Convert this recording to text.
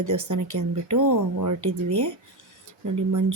ದೇವಸ್ಥಾನಕ್ಕೆ ಅಂದ್ಬಿಟ್ಟು ಹೊರಟಿದ್ವಿ. ನೋಡಿ, ಮಂಜು.